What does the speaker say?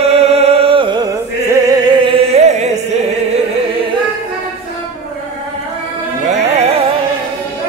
Cessez.